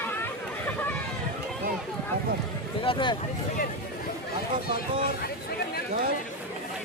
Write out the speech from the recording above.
ঠিক আছে।